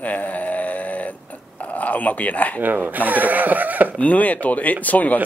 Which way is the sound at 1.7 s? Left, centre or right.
Left.